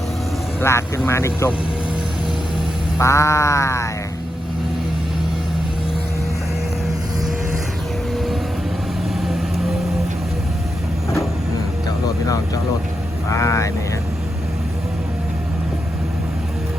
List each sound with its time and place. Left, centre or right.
0.6 s speech: left
3.0 s sheep: left
8.1 s vehicle: centre
13.3 s sheep: left